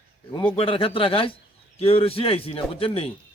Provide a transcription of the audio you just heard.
অমুক বেটার ক্ষেত্রে খাইস, কেউ শিয়াইছি না, বুঝছেন নি?